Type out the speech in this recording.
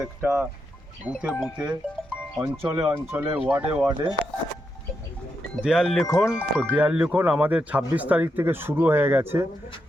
একটা বুথে বুথে, অঞ্চলে অঞ্চলে, ওয়ার্ডে ওয়ার্ডে দেয়াল লিখন। তো দেয়াল লিখন আমাদের 26 তারিখ থেকে শুরু হয়ে গেছে।